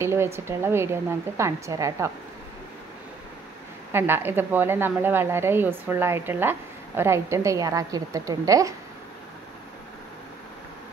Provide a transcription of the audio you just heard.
വെച്ചിട്ടുള്ള വീഡിയോ നിങ്ങൾക്ക് കാണിച്ചു തരാം കേട്ടോ. കണ്ട, ഇതുപോലെ നമ്മൾ വളരെ യൂസ്ഫുള്ളായിട്ടുള്ള ഒരു ഐറ്റം തയ്യാറാക്കി എടുത്തിട്ടുണ്ട്.